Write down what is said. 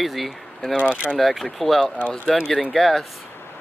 And then when I was trying to actually pull out, I was done getting gas.